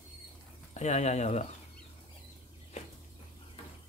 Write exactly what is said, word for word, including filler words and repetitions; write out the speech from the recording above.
哎呀呀呀呀！